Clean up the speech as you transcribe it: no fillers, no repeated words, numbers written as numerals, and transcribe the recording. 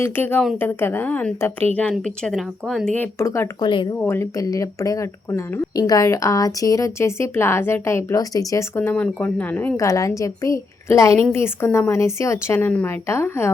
సిల్కీగా ఉంటుంది కదా, అంత ఫ్రీగా అనిపించదు నాకు. అందుకే ఎప్పుడు కట్టుకోలేదు, ఓన్లీ పెళ్ళినప్పుడే కట్టుకున్నాను. ఇంకా ఆ చీర వచ్చేసి ప్లాజా టైప్లో స్టిచ్ చేసుకుందాం అనుకుంటున్నాను. ఇంకా అలా అని చెప్పి లైనింగ్ తీసుకుందాం అనేసి వచ్చానమాట.